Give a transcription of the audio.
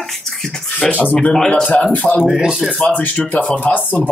Also wenn du einen Laternenpfahl hochmusst und 20 Stück davon hast und